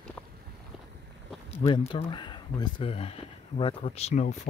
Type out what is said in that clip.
Winter with a record snowfall.